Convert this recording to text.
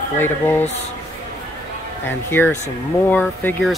Inflatables. And here are some more figures.